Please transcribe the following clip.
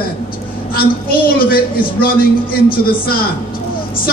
And all of it is running into the sand. So